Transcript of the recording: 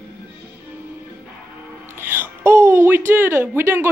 Oh, we did it! We didn't go.